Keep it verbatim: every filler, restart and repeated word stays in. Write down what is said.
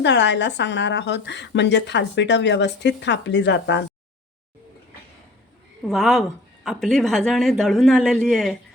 दळायला सांगणार आहोत, म्हणजे थालपीठं व्यवस्थित थापली जातात. वाव, आपली भाजणी दळून आलेली आहे.